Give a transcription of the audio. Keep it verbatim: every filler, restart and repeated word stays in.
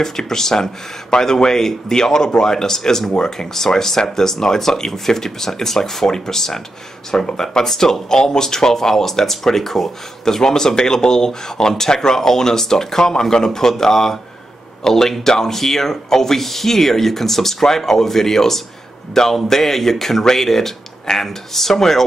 fifty percent. By the way, the auto brightness isn't working, so I set this. No, it's not even fifty percent, it's like forty percent. Sorry about that. But still, almost twelve hours. That's pretty cool. This ROM is available on tegra owners dot com. I'm gonna put uh, a link down here. Over here, you can subscribe our videos. Down there, you can rate it. And somewhere